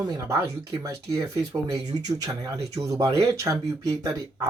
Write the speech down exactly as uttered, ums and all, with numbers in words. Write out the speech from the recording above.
မင်္ဂလာပါ U K Match ရဲ့ Facebook နဲ့ YouTube Channel ကနေကြိုဆိုပါရစေ။ Champion ပရိသတ်တွေအား